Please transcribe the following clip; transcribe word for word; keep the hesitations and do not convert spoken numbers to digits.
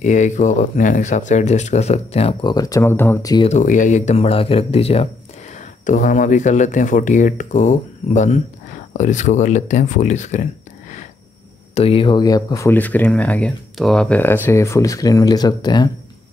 ए आई को आप अपने हिसाब से एडजस्ट कर सकते हैं। आपको अगर चमक धमक चाहिए तो ए आई एकदम बढ़ा के रख दीजिए आप। तो हम अभी कर लेते हैं फोर्टी एट को बंद और इसको कर लेते हैं फुल स्क्रीन। तो ये हो गया आपका फुल स्क्रीन में आ गया। तो आप ऐसे फुल स्क्रीन में ले सकते हैं।